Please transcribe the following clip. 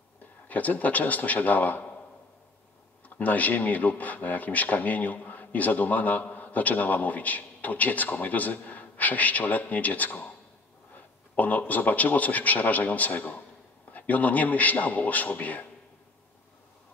Hiacynta często siadała na ziemi lub na jakimś kamieniu i zadumana zaczynała mówić. To dziecko, moi drodzy, sześcioletnie dziecko. Ono zobaczyło coś przerażającego i ono nie myślało o sobie.